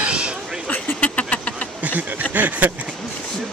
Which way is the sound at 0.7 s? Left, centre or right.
Left.